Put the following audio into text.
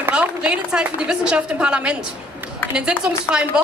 Wir brauchen Redezeit für die Wissenschaft im Parlament. In den sitzungsfreien Wochen.